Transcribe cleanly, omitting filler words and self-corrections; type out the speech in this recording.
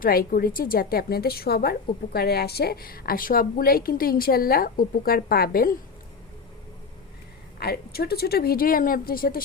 Try করেছি যাতে আপনাদের সবার উপকারে আসে, আর সবগুলাই কিন্তু ইনশাল্লাহ উপকার পাবেন। আর ছোট ছোট ভিডিও আমি আপনাদের সাথে।